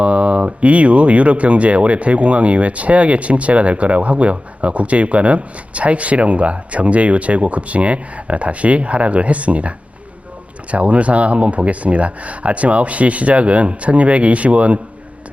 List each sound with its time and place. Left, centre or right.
0.0 s speech: right